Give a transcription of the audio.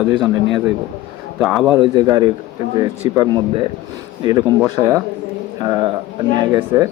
দুইজনে নিয়ে যাইব। তো আবার ওই যে গাড়ির যে চিপার মধ্যে এরকম বসায়া নিয়ে গেছে।